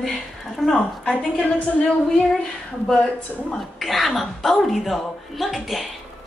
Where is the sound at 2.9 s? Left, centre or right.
Left.